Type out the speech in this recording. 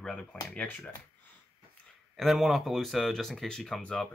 Rather play in the extra deck. And then 1 Apollousa, just in case she comes up.